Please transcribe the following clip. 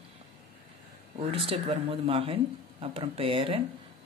ஒரு ஸ்டெப் வரும்போது மகன், அப்புறம் பேரன்.